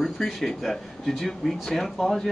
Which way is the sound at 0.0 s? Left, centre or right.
Centre.